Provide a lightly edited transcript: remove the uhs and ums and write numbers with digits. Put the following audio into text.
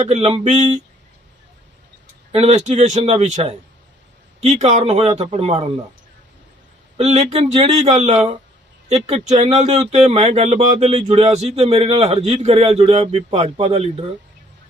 اک لمبی انویسٹیگیشن دا وشا ہے، کی کارن ہویا تھپڑ مارن دا۔ لیکن جیہڑی گل اک چینل دے اتے میں گل بات دے لئی جڑیا سی تے میرے نال ہرجیت گریوال جڑیا وی بھاجپا دا لیڈر۔